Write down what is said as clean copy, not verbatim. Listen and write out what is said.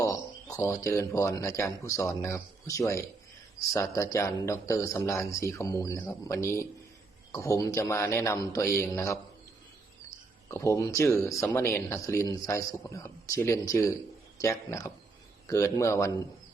ขอเจริญพรอาจารย์ผู้สอนนะครับ ผู้ช่วย ศาสตราจารย์ดรสำราญศรีขมูลนะครับ วันนี้ ก็ผมจะมาแนะนำตัวเองนะครับ ก็ผมชื่อสมณเณรหัสรินทร์สายสุขนะครับ ชื่อเล่นชื่อแจ็คนะครับ เกิดเมื่อวัน